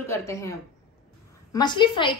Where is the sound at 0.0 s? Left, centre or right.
Centre.